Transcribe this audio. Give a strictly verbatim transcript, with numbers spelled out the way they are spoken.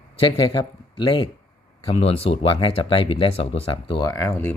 เช่นเคยครับเลขคำนวณสูตรวางให้จับได้บินได้ สอง ตัว สาม ตัว อ้าวลืม